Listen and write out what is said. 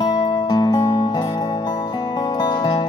(no speech)